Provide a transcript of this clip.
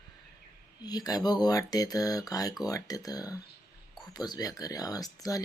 हे काय बघू वाटते तर काय ऐकू वाटते तर खूपच बेकारी अवस्था झाली.